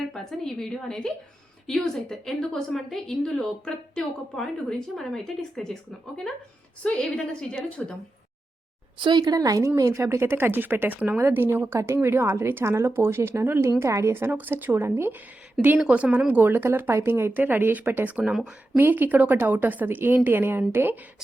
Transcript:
100% ఈ వీడియో అనేది యూజ్ అవుతుంది. ఎందుకోసం అంటే ఇందులో ప్రతి ఒక్క పాయింట్ గురించి మనం అయితే డిస్కస్ చేసుకుందాం. ఓకేనా? సో ఏ విధంగా స్టిచ్ చేయాలో చూద్దాం. సో ఇక్కడ lining main fabric అయితే కట్ చేసి పెట్టేసుకున్నాం కదా. దీని ఒక cutting video already ఛానల్లో పోస్ట్ చేసినాను, లింక్ యాడ్ చేశాను, ఒకసారి చూడండి. దీనికోసం మనం gold colour piping అయితే రెడీ చేసి పెట్టేసుకున్నాము. మీకు ఇక్కడ ఒక డౌట్ వస్తుంది, ఏంటి అని అంటే